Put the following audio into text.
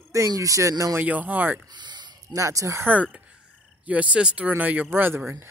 Thing you should know in your heart, not to hurt your sister or your brethren.